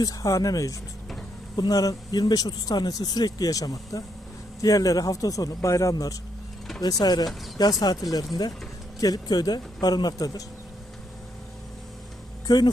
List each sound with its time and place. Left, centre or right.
0.0 s a man's voice: left
9.0 s speech: left
12.5 s speech: left